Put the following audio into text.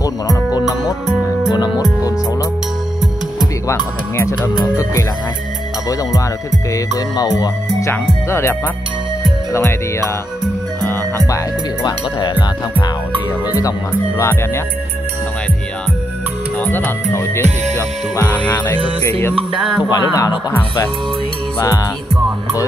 Côn của nó là côn 51, côn 51, côn 6 lớp. Quý vị các bạn có thể nghe chất âm nó cực kỳ là hay. Và với dòng loa được thiết kế với màu trắng rất là đẹp mắt. Dòng này thì hàng bãi quý vị các bạn có thể là tham khảo thì với cái dòng loa Danet. Dòng này thì nó rất là nổi tiếng thị trường và hàng này cực kỳ hiếm, không phải lúc nào nó có hàng về. Và với